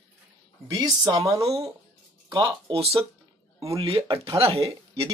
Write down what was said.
20 सामानों का औसत मूल्य 18 है। यदि